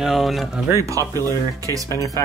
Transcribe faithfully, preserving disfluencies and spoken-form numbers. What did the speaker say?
Known, a very popular case manufacturer.